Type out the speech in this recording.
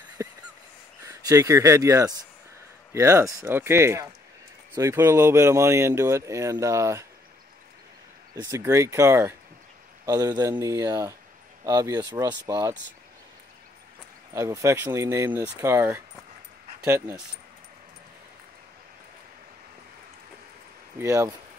Shake your head, yes. Yes, okay. Yeah. So we put a little bit of money into it, and it's a great car, other than the obvious rust spots. I've affectionately named this car Tetanus. We have